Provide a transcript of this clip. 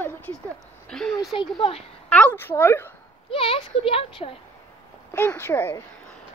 Which is the thing we say goodbye. Outro? Yeah, it's called the outro. Intro.